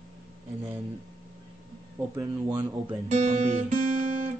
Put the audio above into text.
And then open 1 open on B.